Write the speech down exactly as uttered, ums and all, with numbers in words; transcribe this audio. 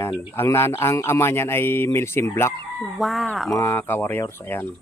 Ayan. Ang, nan ang ama niyan ay Milsim Black. Wow. Mga ka-warriors, ayan.